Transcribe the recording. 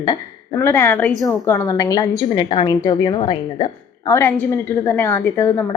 നമ്മളൊരു ആവറേജ് നോക്കുകയാണെന്നുണ്ടെങ്കിൽ 5 മിനിറ്റാണ് ഇന്റർവ്യൂ എന്ന് പറയുന്നത്. ആ ഒരു 5 മിനിറ്റിൽ തന്നെ ആദ്യത്തേത് നമ്മുടെ